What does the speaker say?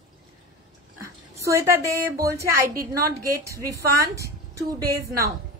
Shweta দে বলছে, "I did not get refund 2 days now."